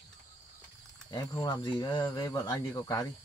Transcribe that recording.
Em không làm gì nữa, với bọn anh đi câu cá đi.